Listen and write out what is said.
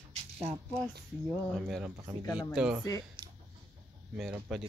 Tapos, yun. Oh, meron pa kami Si dito. Kalamansi. Meron pa dito.